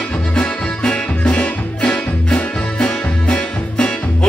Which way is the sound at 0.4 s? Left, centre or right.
Left.